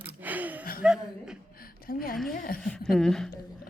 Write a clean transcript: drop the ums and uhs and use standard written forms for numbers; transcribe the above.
장미 아니야.